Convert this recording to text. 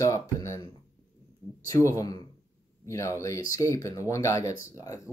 Up, and then two of them, you know, they escape, and the one guy gets.